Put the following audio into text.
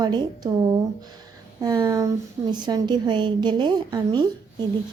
তো মিশ্রণটি হয়ে গেলে আমি এদিকে।